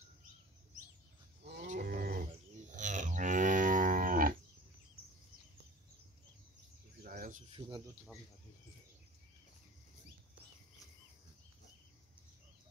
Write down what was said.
Vou virar ela, eu filmar do outro lado.